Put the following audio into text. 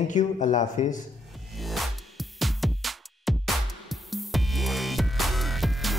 Thank you. Allah Hafiz.